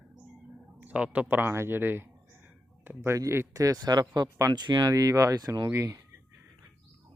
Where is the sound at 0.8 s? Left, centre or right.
Centre.